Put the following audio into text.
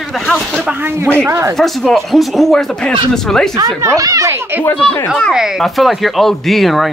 The house, put it behind your truck. Wait, first of all, who wears the pants in this relationship, bro? Wait, Okay. Who wears the pants? I feel like you're ODing right